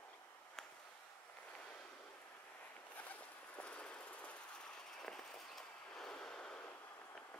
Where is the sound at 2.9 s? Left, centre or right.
Centre.